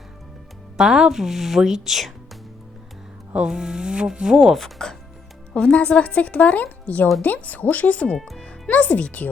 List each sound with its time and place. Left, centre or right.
0.8 s speech: centre
4.5 s speech: centre
5.5 s speech: centre